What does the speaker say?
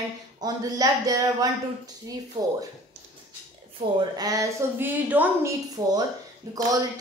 On the left there are 1, 2, 3, 4. 4. So we don't need 4 because it